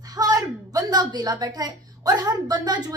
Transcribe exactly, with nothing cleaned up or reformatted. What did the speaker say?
हर बंदा वेला बैठा है और हर बंदा जो।